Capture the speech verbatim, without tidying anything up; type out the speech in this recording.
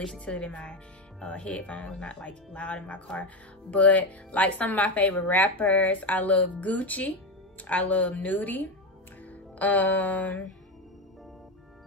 Listen to it in my uh, headphones, not like loud in my car. But like some of my favorite rappers, I love Gucci, I love Nudy. Um,